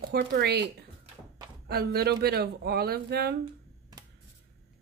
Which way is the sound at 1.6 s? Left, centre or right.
Right.